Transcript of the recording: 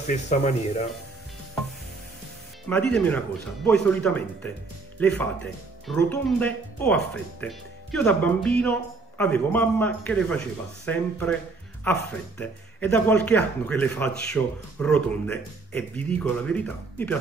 Stessa maniera. Ma ditemi una cosa, voi solitamente le fate rotonde o a fette? Io da bambino avevo mamma che le faceva sempre a fette e da qualche anno che le faccio rotonde e vi dico la verità, mi piacciono.